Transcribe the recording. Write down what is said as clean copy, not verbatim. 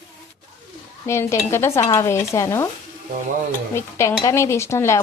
నేను టెంకతో సహా వేసాను. మీకు టెంక అనేది ఇష్టం.